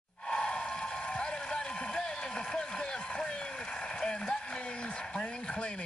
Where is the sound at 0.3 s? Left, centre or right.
Left.